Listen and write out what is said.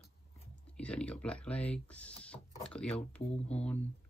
He's only got black legs, got the old bull horn.